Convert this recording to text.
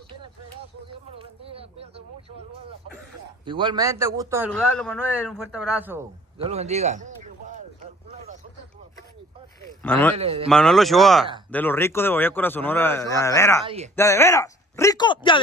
Igualmente, gusto saludarlo, Manuel. Un fuerte abrazo. Dios lo bendiga. Manuel Ochoa, de los ricos de Baviácora, Sonora, de veras. De veras. Rico de.